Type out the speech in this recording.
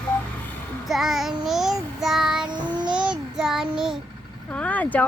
Johnny, Johnny, Johnny. Ah.